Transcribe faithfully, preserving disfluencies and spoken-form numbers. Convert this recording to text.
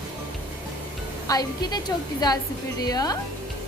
Aybüke de çok güzel süpürüyor.